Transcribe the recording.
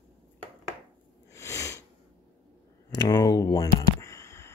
Oh, why not?